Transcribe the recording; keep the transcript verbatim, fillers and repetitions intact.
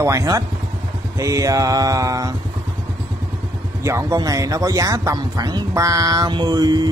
Ngoài hết. Thì uh, dọn con này nó có giá tầm khoảng ba mươi.